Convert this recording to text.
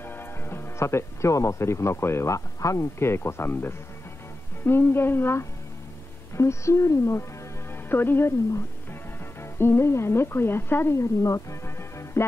さて、今日のセリフの声は半恵子さんです。人間は虫よりも鳥よりも犬や猫や猿よりも。